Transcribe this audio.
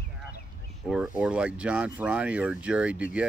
Or like John Ferrani or Jerry Duguay.